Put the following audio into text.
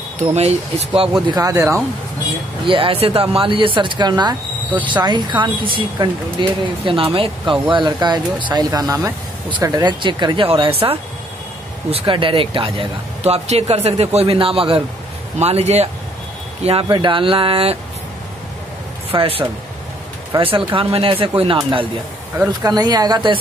तो मैं इसको आपको दिखा दे रहा हूँ। ये ऐसे था, मान लीजिए सर्च करना है तो साहिल खान किसी के नाम है, का हुआ लड़का है जो साहिल खान नाम है, उसका डायरेक्ट चेक कर और ऐसा उसका डायरेक्ट आ जाएगा। तो आप चेक कर सकते हैं कोई भी नाम। अगर मान लीजिए कि यहाँ पे डालना है फैसल खान, मैंने ऐसे कोई नाम डाल दिया, अगर उसका नहीं आएगा तो।